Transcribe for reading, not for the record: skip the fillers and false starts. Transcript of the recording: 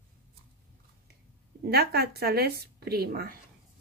Dacă ați ales prima.